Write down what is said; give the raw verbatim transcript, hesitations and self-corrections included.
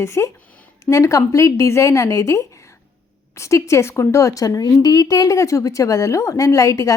నేను complete design అనేది stick చేసుకుంటూ వచ్చాను. ఇన్ డీటెయిల్డ్గా చూపించే బదులు నేను లైట్గా.